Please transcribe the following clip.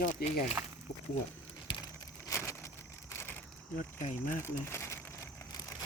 ยอดใหญ่ๆ อวบๆ ยอดใหญ่มากเลย